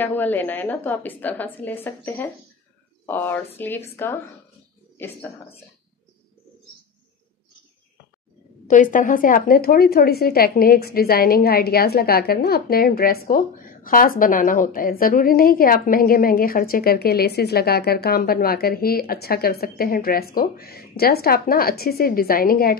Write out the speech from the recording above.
हुआ लेना है ना तो आप इस तरह से ले सकते हैं और स्लीव्स का इस तरह से। तो इस तरह से आपने थोड़ी थोड़ी सी techniques, designing ideas लगाकर ना अपने ड्रेस को ख़ास बनाना होता है। ज़रूरी नहीं कि आप महंगे महंगे खर्चे करके लेसेस लगाकर काम बनवाकर ही अच्छा कर सकते हैं ड्रेस को। जस्ट आप ना अच्छी सी डिज़ाइनिंग ऐड।